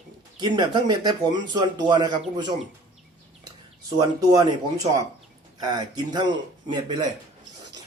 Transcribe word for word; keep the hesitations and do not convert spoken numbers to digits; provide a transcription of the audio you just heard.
กินแบบทั้งเม็ดแต่ผมส่วนตัวนะครับคุณผู้ชม ส่วนตัวเนี่ยผมชอบอ่ากินทั้งเม็ดไปเลย